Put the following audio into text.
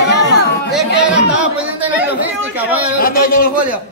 Es que él estaba pendiente de la logística. Vaya a ver lo que está diciendo Julio.